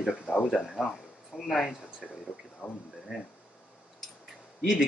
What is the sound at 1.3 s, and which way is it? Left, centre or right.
Speech, centre.